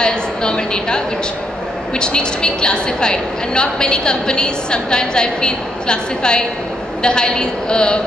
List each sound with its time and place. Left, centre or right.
0.0 s a woman's voice: centre